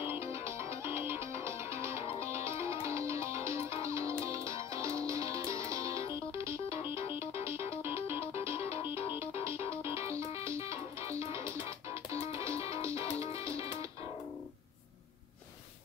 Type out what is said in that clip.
(no speech)